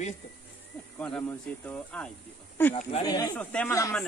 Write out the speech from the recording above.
Visto. Con Ramoncito, ay Dios. En esos temas.